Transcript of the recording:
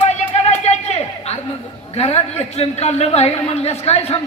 पाहिजे का नाही त्यांचे? अरे मग घरात घेतलं आणि काढलं बाहेर म्हणल्यास काय?